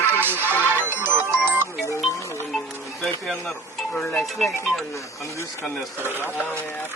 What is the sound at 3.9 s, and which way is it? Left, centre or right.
Speech, centre.